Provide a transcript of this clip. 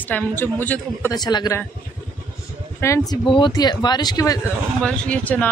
Time मुझे तो बहुत अच्छा लग रहा है फ्रेंड्स। बहुत ही बारिश की बारिश ये चना।